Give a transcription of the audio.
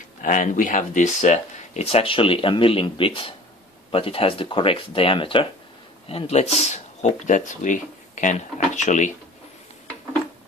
And we have this, it's actually a milling bit, but it has the correct diameter. And let's hope that we can actually